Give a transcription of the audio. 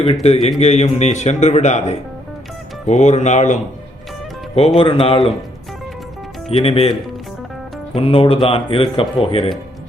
விட்டு எங்கேயும் நீ சென்று விடாதே. ஒவ்வொரு நாளும் ஒவ்வொரு நாளும் இனிமேல் உன்னோடு தான் இருக்கப் போகிறேன்.